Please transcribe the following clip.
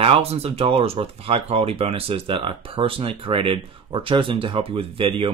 Thousands of dollars worth of high quality bonuses that I've personally created or chosen to help you with video